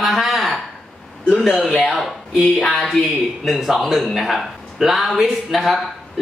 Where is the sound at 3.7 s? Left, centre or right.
Centre.